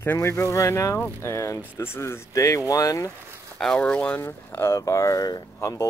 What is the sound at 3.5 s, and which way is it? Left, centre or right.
Speech, centre.